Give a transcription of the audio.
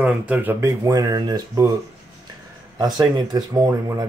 There's a big winner in this book. I seen it this morning when I